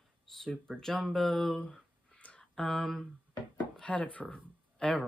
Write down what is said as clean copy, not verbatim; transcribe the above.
Super jumbo. I've had it forever.